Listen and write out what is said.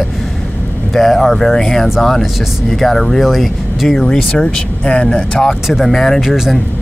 that are very hands-on. It's just you got to really do your research and talk to the managers and